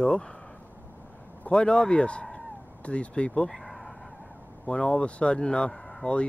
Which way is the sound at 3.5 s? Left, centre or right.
Centre.